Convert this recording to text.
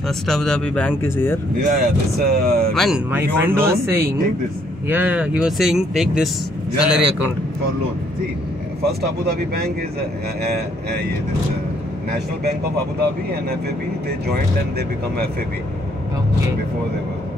First Abu Dhabi Bank is here. Yeah. This. Man, my friend was saying. Take this. Yeah, he was saying take this salary account for loan. See, First Abu Dhabi Bank is this National Bank of Abu Dhabi and FAB. They joined and they become FAB. Okay. Before they were.